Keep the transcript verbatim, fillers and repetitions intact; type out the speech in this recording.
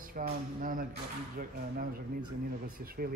Round, Nana, uh, Nana Dzagnidze, Nino Batsiashvili.